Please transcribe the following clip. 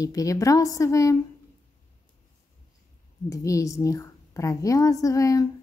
И перебрасываем, 2 из них провязываем.